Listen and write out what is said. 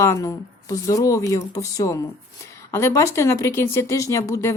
По здоров'ю, по всьому. Але бачите, наприкінці тижня буде.